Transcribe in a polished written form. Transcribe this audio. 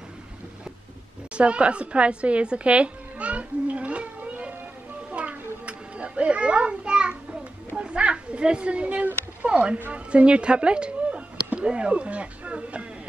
So I've got a surprise for you, okay? Wait, what? What's that? Is this a new phone? It's a new tablet. Let me open it.